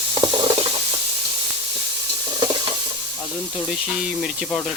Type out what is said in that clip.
अजून थोडीशी मिरची पावडर.